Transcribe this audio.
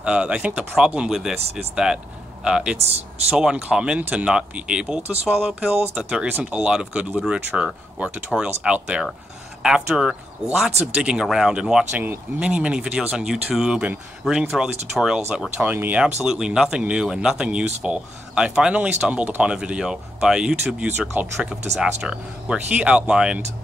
I think the problem with this is that it's so uncommon to not be able to swallow pills that there isn't a lot of good literature or tutorials out there. After lots of digging around and watching many, many videos on YouTube and reading through all these tutorials that were telling me absolutely nothing new and nothing useful, I finally stumbled upon a video by a YouTube user called Trick of Disaster, where he outlined